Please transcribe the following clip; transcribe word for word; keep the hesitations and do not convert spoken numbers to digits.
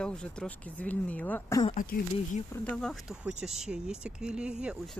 Я вже трошки звільнила, аквілегію продала. Хто хоче, ще є аквілегія. Ось.